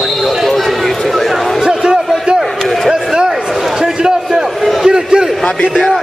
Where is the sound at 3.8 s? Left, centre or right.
Right.